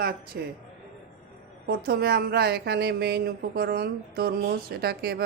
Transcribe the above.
লাগছে। প্রথমে আমরা এখানে মেইন উপকরণ তরমুজ, এটাকে এবার।